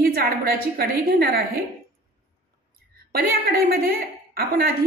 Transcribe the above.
ही जाडबुडाची कढई घेणार आहे. पण या कढईमध्ये आपण आधी